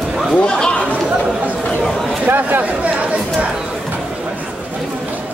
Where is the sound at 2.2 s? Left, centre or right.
Right.